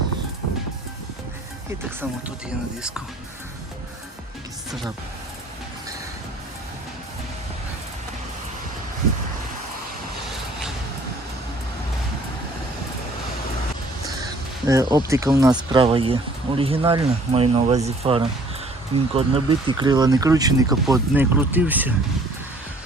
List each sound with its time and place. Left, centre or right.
14.7 s speech: centre